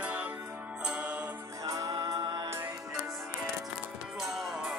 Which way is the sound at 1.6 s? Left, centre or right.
Right.